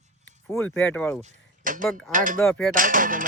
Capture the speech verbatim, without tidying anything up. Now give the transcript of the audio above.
ફૂલ fat વાળું, લગભગ આઠ દસ ફેટ આવતા છે.